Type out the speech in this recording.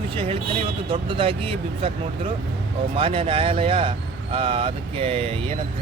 ವಿಷಯ ಹೇಳ್ತೇನೆ. ಇವತ್ತು ದೊಡ್ಡದಾಗಿ ಬಿಂಬಿಸಕ್ಕೆ ನೋಡಿದ್ರು. ಮಾನ್ಯ ನ್ಯಾಯಾಲಯ ಅದಕ್ಕೆ ಏನಂತ.